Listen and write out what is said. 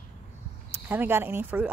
Haven't got any fruit.